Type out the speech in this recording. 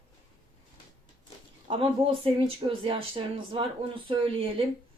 Ama bol sevinç gözyaşlarınız var, onu söyleyelim.